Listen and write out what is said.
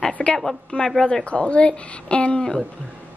I forget what my brother calls it, and Clipper.